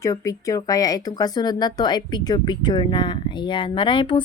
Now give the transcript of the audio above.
Picture picture, kaya itong kasunod na to ay picture picture na. Ayan, marami pong